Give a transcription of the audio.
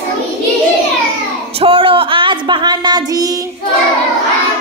छोड़ो आज बहाना जी।